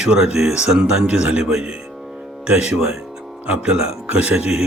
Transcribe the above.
ईश्वराचे, संतांचे झाले पाहिजे. त्याशिवाय आपल्याला कशाचीही.